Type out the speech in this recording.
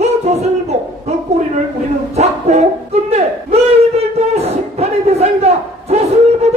그 조선일보 그 꼬리를 우리는 잡고 끝내 너희들도 심판의 대상이다. 조선일보도.